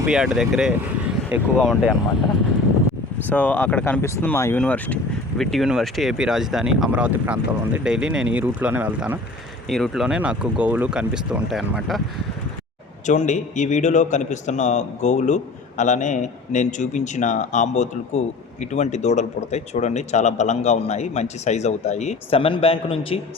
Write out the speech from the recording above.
Yard దగ్గరే ఎక్కువగా ఉంటాయి అన్నమాట. సో అక్కడ కనిపిస్తుంది మా university, VIT university, AP రాజధాని అమరావతి ప్రాంతంలో ఉంది. డైలీ నేను ఈ రూట్లోనే వెళ్తాను. ఈ రూట్లోనే నాకు గోవులు కనిపిస్తూ ఉంటాయి అన్నమాట. చూడండి, ఈ వీడియోలో కనిపిస్తున్న గోవులు అలానే నేను చూపించిన ఆంబోతులకు ఇటువంటి దూడలు పుడతాయి. చూడండి, చాలా బలంగా ఉన్నాయి, మంచి సైజ్ అవుతాయి. సెమెన్ బ్యాంక్ నుంచి